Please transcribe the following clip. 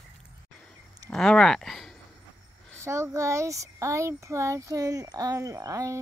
All right. So guys, I pregnant and I.